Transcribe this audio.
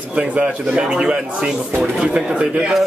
Some things at you that maybe you hadn't seen before. Did you think that they did that?